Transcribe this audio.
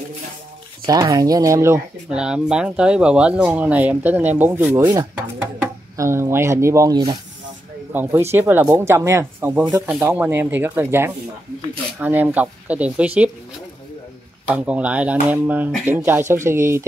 Xả hàng với anh em luôn, là em bán tới bờ bến luôn. Này em tính anh em 4,5 triệu nè. Ngoại hình đi bon gì nè. Còn phí ship là 400 nha. Còn phương thức thanh toán của anh em thì rất đơn giản. Anh em cọc cái tiền phí ship, phần còn lại là anh em kiểm tra số series.